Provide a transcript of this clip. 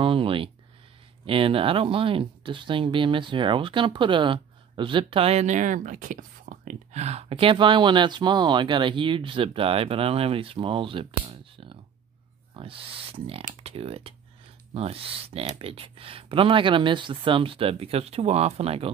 Strongly. And I don't mind this thing being missing here. I was going to put a zip tie in there, but I can't find one that small. I got a huge zip tie, but I don't have any small zip ties, so I snap to it. Nice snappage. But I'm not going to miss the thumb stud because too often I go